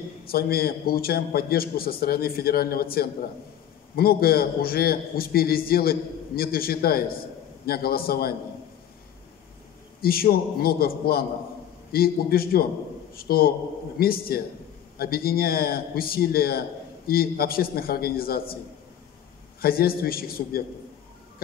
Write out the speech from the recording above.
С вами получаем поддержку со стороны федерального центра. Многое уже успели сделать, не дожидаясь дня голосования. Еще много в планах. И убежден, что вместе, объединяя усилия и общественных организаций, хозяйствующих субъектов,